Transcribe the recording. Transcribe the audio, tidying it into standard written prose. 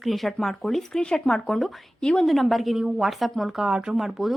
Screenshot ಮಾಡ್ಕೊಳ್ಳಿ. Screenshot ಮಾಡಿಕೊಂಡು ಈ ಒಂದು ನಂಬರ್ಗೆ ನೀವು ವಾಟ್ಸಪ್ ಮೂಲಕ ಆರ್ಡರ್ ಮಾಡ್ಬೋದು.